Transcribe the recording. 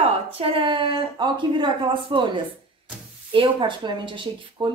Ó, tcharam! Ó o que virou aquelas folhas. Eu, particularmente, achei que ficou